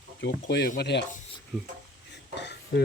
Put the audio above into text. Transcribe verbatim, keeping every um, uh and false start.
จุกคุยออกมาแท้